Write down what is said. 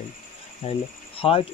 And heart.